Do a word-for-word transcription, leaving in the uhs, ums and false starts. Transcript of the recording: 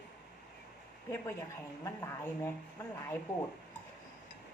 เพชรบ่อยากให้มันหลายแหมมันหลายโพด